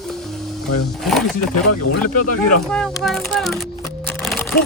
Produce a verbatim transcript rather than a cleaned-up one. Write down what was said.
과연 비둘기 진짜 대박이야. 원래 뼈다귀라. 과연 과연 과연.